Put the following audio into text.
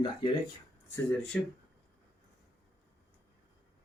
Diyerek sizler için.